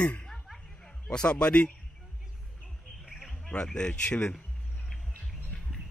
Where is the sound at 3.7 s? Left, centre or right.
Left.